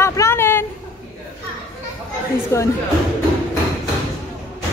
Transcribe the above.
Brannan! He's gone.